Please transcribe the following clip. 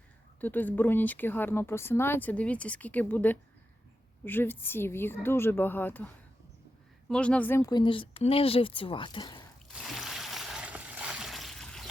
Тут ось брунічки гарно просинаються. Дивіться, скільки буде живців, їх дуже багато. Можна взимку і не живцювати.